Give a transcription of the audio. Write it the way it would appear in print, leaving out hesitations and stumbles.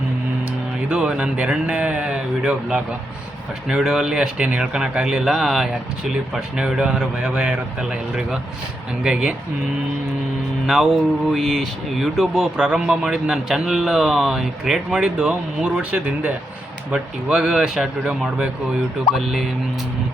ಇದು ನಂದು ಎರಡನೇ ವಿಡಿಯೋ ಬ್ಲಾಗು. ಫಸ್ಟ್ನೇ ವಿಡಿಯೋ ಅಲ್ಲಿ ಅಷ್ಟೇನು ಹೇಳ್ಕೊಳಕ್ಕಾಗಲಿಲ್ಲ. ಆ್ಯಕ್ಚುಲಿ ಫಸ್ಟ್ನೇ ವಿಡಿಯೋ ಅಂದರೆ ಭಯ ಭಯ ಇರುತ್ತಲ್ಲ ಎಲ್ರಿಗೂ. ಹಂಗಾಗಿ ನಾವು ಈ ಯೂಟ್ಯೂಬು ಪ್ರಾರಂಭ ಮಾಡಿದ್ದು, ನನ್ನ ಚಾನಲ್ ಕ್ರಿಯೇಟ್ ಮಾಡಿದ್ದು 3 ವರ್ಷದ ಹಿಂದೆ. ಬಟ್ ಇವಾಗ ಶಾರ್ಟ್ ವಿಡಿಯೋ ಮಾಡಬೇಕು ಯೂಟ್ಯೂಬಲ್ಲಿ.